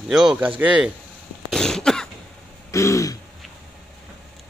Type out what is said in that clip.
Yo gaske.